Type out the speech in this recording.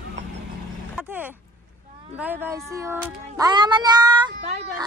Bye bye, see you. Bye Amanya. Bye.